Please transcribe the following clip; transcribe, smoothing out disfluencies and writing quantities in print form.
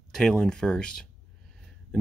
Tail end first. And